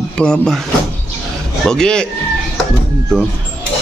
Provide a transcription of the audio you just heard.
Paba. Pogi! Ito.